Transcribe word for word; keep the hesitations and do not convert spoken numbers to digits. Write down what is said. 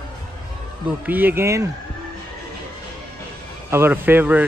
Lupi again, our favorite.